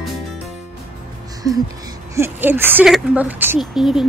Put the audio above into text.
Insert mochi eating.